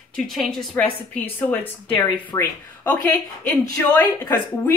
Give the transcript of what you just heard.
to change this recipe so it's dairy-free. Okay, enjoy, because we